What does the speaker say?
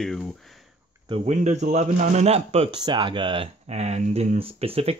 To the Windows 11 on a netbook saga, and in specific